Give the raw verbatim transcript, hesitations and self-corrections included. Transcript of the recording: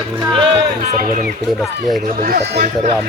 तुम्ही सर्वजण इकडे बसले आहेत. हे बघू शकता तुम्ही सर्व.